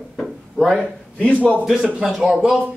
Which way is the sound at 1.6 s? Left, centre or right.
Centre.